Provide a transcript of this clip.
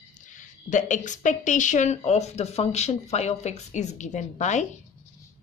The expectation of the function phi of x is given by.